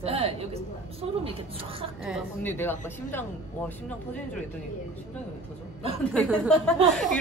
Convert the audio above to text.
네, 여기 소름이 이렇게 쫙 돋아서. 언니, 내가 아까 심장, 와, 심장 터지는 줄 했더니 심장이 왜 터져?